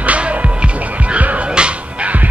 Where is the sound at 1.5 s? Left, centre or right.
Right.